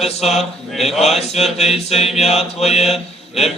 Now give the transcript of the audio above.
Небесах, нехай святиться ім'я Твоє, нехай.